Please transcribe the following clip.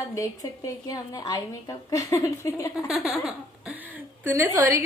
आप देख सकते हैं कि हमने आई मेकअप कर दिया। तूने सॉरी।